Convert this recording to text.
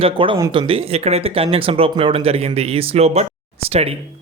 కూడా ఉంటుంది. ఎక్కడైతే కంజంక్షన్ రూపంలో ఇవ్వడం జరిగింది ఈ slow but steady.